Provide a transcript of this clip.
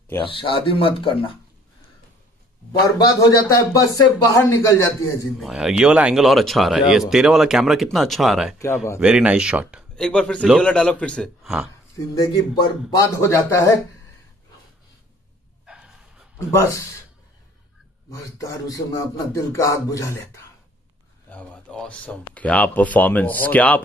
क्या? शादी मत करना, बर्बाद हो जाता है, बस से बाहर निकल जाती है जिंदगी। ये वाला एंगल और अच्छा आ रहा है, ये तेरे वाला कैमरा कितना अच्छा आ रहा है। क्या बात। Very nice shot. एक बार फिर से ये वाला डायलॉग फिर से। हाँ, जिंदगी बर्बाद हो जाता है, बस बस दारू से मैं अपना दिल का आग बुझा लेता। क्या बात, ऑसम, क्या परफॉर्मेंस, क्या।